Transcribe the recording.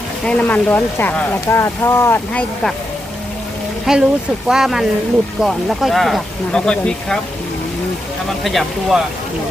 ให้น้ำมันร้อนจัดแล้วก็ทอดให้กลับ ให้รู้สึกว่ามันหลุดก่อนแล้วค่อยขยับนะคะ เราค่อยพลิกครับ ถ้ามันขยับตัว